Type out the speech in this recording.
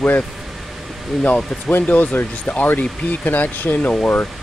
with, you know, if it's Windows or just the RDP connection or